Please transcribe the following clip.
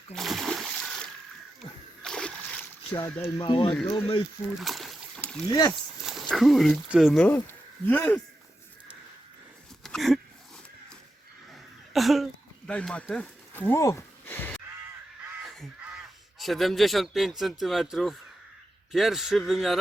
Siadaj mała do mej fury. Jest! Kurczę, no. Jest! Daj matę. Ło! 75 cm. Pierwszy wymiar.